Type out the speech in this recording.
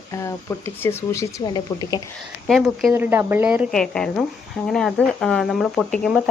പൊട്ടിച്ച് സൂക്ഷിച്ച് വേണ്ടേ പൊട്ടിക്കാൻ. ഞാൻ ബുക്ക് ചെയ്തൊരു ഡബിൾ ലെയർ കേക്കായിരുന്നു. അങ്ങനെ അത് നമ്മൾ പൊട്ടിക്കുമ്പോൾ.